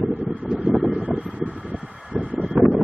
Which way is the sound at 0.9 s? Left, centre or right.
Right.